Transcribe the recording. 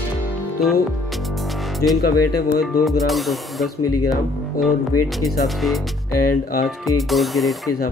तो जो इनका वेट है वो है 2 ग्राम 10 मिलीग्राम और वेट के हिसाब से एंड आज के गोल्ड के रेट के हिसाब।